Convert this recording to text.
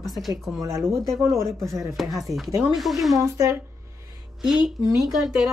Pasa que como la luz es de colores, pues se refleja así. Aquí tengo mi Cookie Monster y mi cartera.